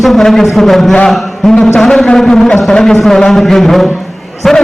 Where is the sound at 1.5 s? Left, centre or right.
Centre.